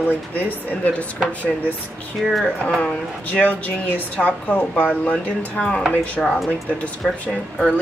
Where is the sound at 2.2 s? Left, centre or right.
Centre.